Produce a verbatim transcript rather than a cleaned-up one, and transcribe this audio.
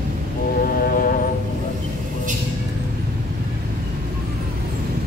الله أكبر.